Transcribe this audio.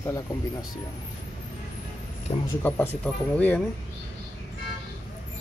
Esta es la combinación. Tenemos su capacitor como viene.